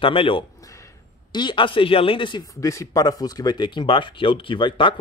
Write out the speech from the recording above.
Tá melhor. E a CG, além desse parafuso que vai ter aqui embaixo, que é o que vai estar com